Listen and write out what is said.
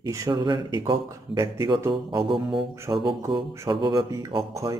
ঈশ্বর হলেন একক, ব্যক্তিগত, অগম্য, সর্বজ্ঞ, সর্বব্যাপী, অক্ষয়।